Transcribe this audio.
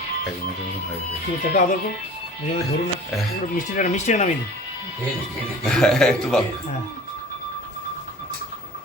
এক মিনিটের মতন হয়ে গেছে। ঠিক আছে, একটা আদর করুন, ধরুন না, মিষ্টিটা নামিয়ে দিন। একটু বাবা। হ্যাঁ।